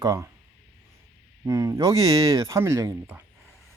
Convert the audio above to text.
여기 310입니다.